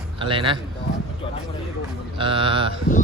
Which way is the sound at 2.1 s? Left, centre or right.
Centre.